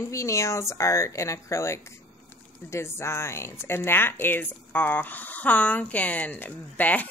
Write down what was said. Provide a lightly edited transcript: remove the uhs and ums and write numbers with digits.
Envy Nails Art and Acrylic Designs. And that is a honkin' bag.